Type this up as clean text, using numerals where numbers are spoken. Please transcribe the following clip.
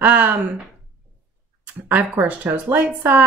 I of course chose light side.